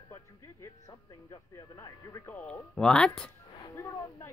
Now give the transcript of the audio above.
But you did hit something just the other night, you recall? What? We were on night.